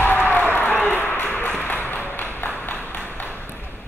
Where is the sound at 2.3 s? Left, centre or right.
Left.